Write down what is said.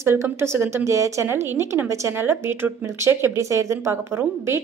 Welcome to Sugantham Jaya channel. இன்றைக்கி நம்ம சேனலில் beetroot milk shake எப்படி செய்கிறதுன்னு பார்க்க போகிறோம்.